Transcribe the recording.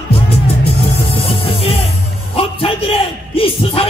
어떻게 검찰들의 이 수사를.